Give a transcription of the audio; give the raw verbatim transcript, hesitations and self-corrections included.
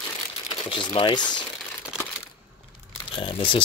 which is nice. And this is